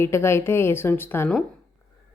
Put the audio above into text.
నీట్గా అయితే వేసి ఉంచుతాను.